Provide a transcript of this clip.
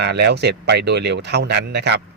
แล้วเสร็จไปโดยเร็วเท่านั้นนะครับ